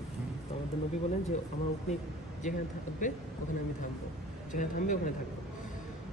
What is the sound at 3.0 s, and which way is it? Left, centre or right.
Speech, left.